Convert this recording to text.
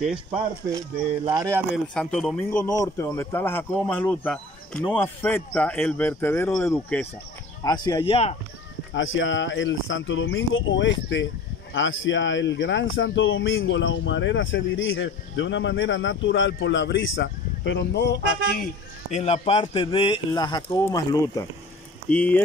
Que es parte del área del Santo Domingo Norte, donde está la Jacobo Majluta, no afecta el vertedero de Duquesa. Hacia allá, hacia el Santo Domingo Oeste, hacia el Gran Santo Domingo, la humareda se dirige de una manera natural por la brisa, pero no aquí en la parte de la Jacobo Majluta. Y